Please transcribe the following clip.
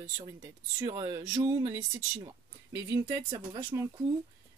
Sur Vinted, sur Joom, les sites chinois. Mais Vinted, ça vaut vachement le coup.